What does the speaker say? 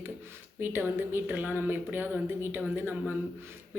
வீட்டை வந்து மீட்டுறலாம், நம்ம எப்படியாவது வந்து வீட்டை வந்து நம்ம.